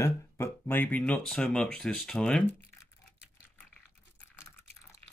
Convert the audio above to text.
But maybe not so much this time.